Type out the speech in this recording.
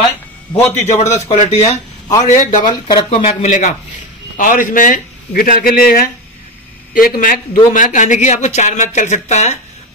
है, बहुत ही जबरदस्त क्वालिटी है। और ये डबल करक को मैक मिलेगा। और इसमें गिटार के लिए है एक मैक, दो मैक, यानी कि आपको 4 मैक चल सकता है।